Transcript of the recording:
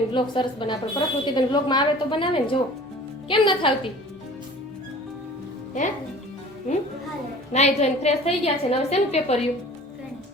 Blog સરસ બનાવે, પણ પ્રકૃતિબેન બ્લોગમાં આવે તો બનાવે ને. જો, કેમ નથી આવતી? હે? નાઈ ધોઈને ફ્રેશ થઈ ગયા છે ને હવે શેનું પેપર રહ્યું?